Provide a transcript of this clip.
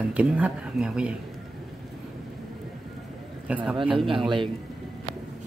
Chín hết nha quý vị. Rất hấp dẫn nướng ăn liền.